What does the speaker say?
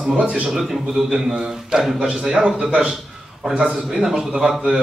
Році, що в липні буде один термін подачі заявок, де теж організація з України може подавати.